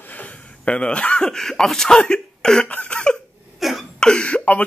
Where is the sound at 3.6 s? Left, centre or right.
Centre.